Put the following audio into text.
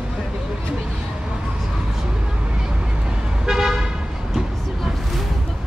Şimdi ben buraya kısırlaştırma.